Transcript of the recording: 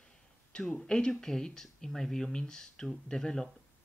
To educate, in my view, means to develop.